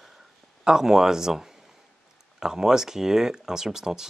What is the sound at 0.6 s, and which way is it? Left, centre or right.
Speech, centre.